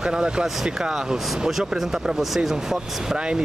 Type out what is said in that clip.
Canal da Classificarros. Hoje eu vou apresentar para vocês um Fox Prime.